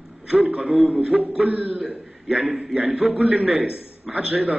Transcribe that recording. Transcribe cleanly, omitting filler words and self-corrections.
فوق القانون وفوق كل يعني فوق كل الناس، ما حدش هيقدر.